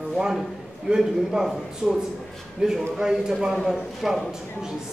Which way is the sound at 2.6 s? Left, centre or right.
Centre.